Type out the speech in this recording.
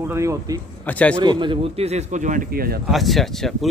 नहीं होती। अच्छा, इसको मजबूती से इसको ज्वाइंट किया जाता है। अच्छा, पूरी।